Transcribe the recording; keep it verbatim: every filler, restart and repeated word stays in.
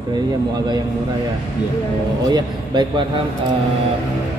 Kredit ya, mau agak yang murah ya. Iya. Oh, oh ya, baik Pak Arham. Eh,